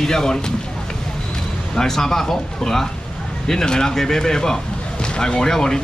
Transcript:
粒无哩？来300块，无啊？恁两个人加买买无？来五粒无哩？